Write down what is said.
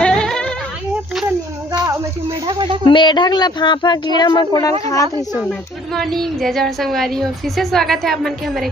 ये पूरा निमगा, मेढक वेढक। मेढक ला फाफा, कीड़ा मकोड़ा ल खात रहिस होही। गुड मॉर्निंग, जय जोहार संगवारी हो, फिर से स्वागत है आप मन के हमर एक